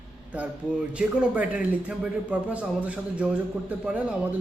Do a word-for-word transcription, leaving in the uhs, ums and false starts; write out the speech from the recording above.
তারপর যে কোনো battery, lithium battery purpose আমাদের সাথে যোগাযোগ করতে পারেন। আমাদের।